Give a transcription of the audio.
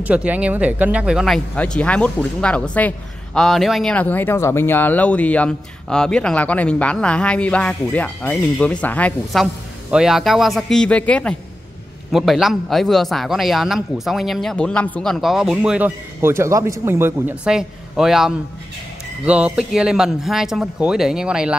Trượt thì anh em có thể cân nhắc về con này. Đấy, chỉ 21 củ để chúng ta đổi cái xe. Nếu anh em nào thường hay theo dõi mình lâu thì biết rằng là con này mình bán là 23 củ đấy ạ. Đấy, mình vừa mới xả 2 củ xong. Rồi Kawasaki V này 175 ấy, vừa xả con này 5 củ xong anh em nhé, 45 xuống còn có 40 thôi. Hỗ trợ góp đi trước mình 10 củ nhận xe. Rồi GPX Element 200 phân khối để anh em con này là.